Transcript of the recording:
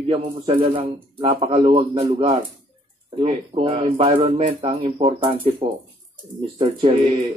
Bigyan mo sila ng napakaluwag na lugar. Yung kung environment ang importante po, Mr. Chair.